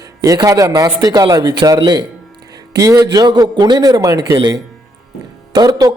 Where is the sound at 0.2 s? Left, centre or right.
Right.